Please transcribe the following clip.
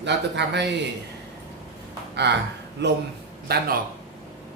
เราจะทำให้ ลมดันออก